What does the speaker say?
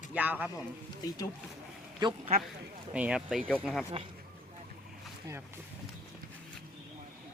ยาวครับผม ตีจุ๊บ จุ๊บครับ นี่ครับตีจุ๊บนะครับ นี่ครับ